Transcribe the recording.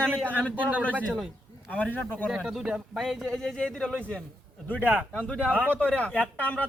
আমি তিনটা লইছি। আমার হিসাবটা করবেন। একটা দুইটা ভাই, এই যে এই দুইটা লইছি আমি। দুইটা। এখন দুইটা কত রে? একটা আমরা।